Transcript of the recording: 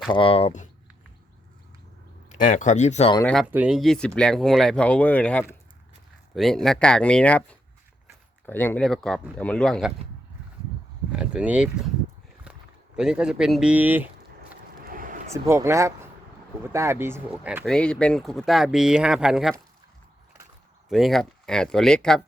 ขอบ 22นะครับ ตัวนี้ 20 แรงพวงมาลัย power นะครับ ตัวนี้หน้ากากมีนะครับ ก็ยังไม่ได้ประกอบเดี๋ยวมันร่วงครับ ตัวนี้ก็จะเป็น B 16นะครับคูปต้า B 16ตัวนี้จะเป็นคูปต้า B 5000ครับ ตัวนี้ครับตัวเล็กครับ